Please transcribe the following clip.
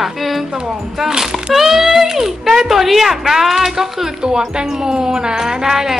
1 2 3เฮ้ยได้ตัวที่อยากได้ก็คือตัวแตงโมนะได้แล้